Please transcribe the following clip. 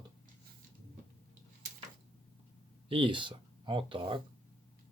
Іса. Отак.